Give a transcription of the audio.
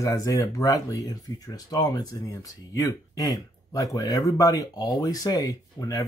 Isaiah Bradley in future installments in the MCU. And like what everybody always say, whenever